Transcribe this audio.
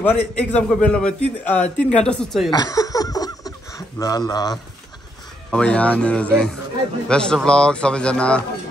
भरे एक्जामको बेलामा 3 घन्टा सुत्छ यो। ल ल, अब यहाँनिर चाहिँ best of lock सबैजना।